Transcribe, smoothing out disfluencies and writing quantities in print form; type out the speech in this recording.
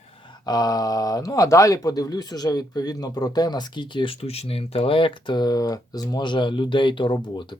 Ну, а далі подивлюсь уже відповідно про те, наскільки штучний інтелект зможе людей до роботи.